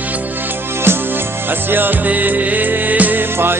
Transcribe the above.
A siate pai.